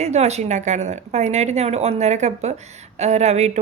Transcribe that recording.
ദോശ ഉണ്ടാക്കാറുണ്ട്. അപ്പോൾ അതിനായിട്ട് ഞാൻ ഇവിടെ 1.5 കപ്പ് റവ ഇട്ട്.